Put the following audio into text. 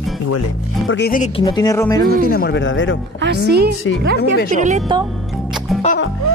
Y huele. Porque dicen que quien no tiene romero no tiene amor verdadero. ¿Ah, sí? Sí. Gracias, Piruleto.